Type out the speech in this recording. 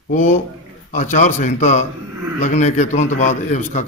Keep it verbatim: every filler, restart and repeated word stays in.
वो आचार संहिता लगने के तुरंत बाद एम्स का।